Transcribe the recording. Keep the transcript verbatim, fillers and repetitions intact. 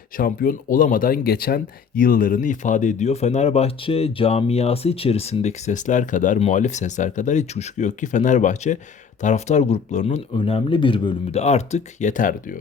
Şampiyon olamadan geçen yıllarını ifade ediyor. Fenerbahçe camiası içerisindeki sesler kadar, muhalif sesler kadar hiç kuşku yok ki Fenerbahçe taraftar gruplarının önemli bir bölümü de artık yeter diyor.